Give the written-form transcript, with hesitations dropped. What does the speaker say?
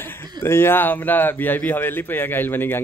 तो यहाँ हमरा वीआईपी हवेली पे यहाँ आइल बनी।